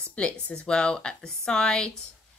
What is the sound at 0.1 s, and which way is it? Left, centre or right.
Speech, left.